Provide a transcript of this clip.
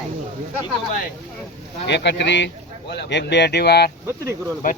31, 1, 2, 2.5 વાર. 32.